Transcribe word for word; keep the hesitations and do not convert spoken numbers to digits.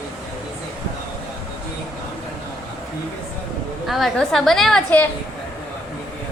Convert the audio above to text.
આવા ઢોસા બનાવ્યા છે.